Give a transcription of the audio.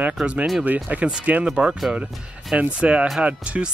Macros manually, I can scan the barcode and say I had 2